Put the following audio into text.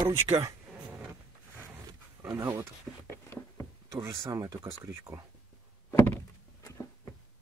Ручка, она вот то же самое, только с крючком.